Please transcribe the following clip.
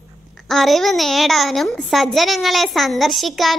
അറിവ് നേടാനും സജ്ജനങ്ങളെ സന്ദർശിക്കാനും.